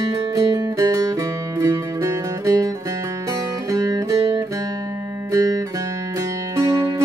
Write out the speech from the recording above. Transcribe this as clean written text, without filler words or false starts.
(no speech)